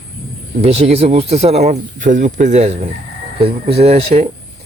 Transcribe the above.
বেশি কিছু বুঝতে চান আমার ফেসবুক পেজে আসবেন। ফেসবুক পেজে এসে।